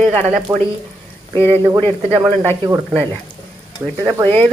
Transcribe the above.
കടലപ്പൊടി പിന്നെ എല്ലാം കൂടി എടുത്തിട്ട് നമ്മൾ ഉണ്ടാക്കി കൊടുക്കണല്ലേ. വീട്ടിലെ ഏത്.